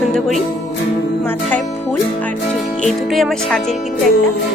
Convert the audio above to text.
পছন্দ করি মাথায় ফুল আর চুড়ি, এই দুটোই আমার সাজের কিন্তু একটা।